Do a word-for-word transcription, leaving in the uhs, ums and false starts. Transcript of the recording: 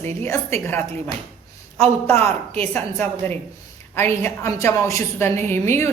असते घरातली बाई, अवतार केसांचा वगैरे. आणि आमच्या मावशीसुद्धा नेहमी.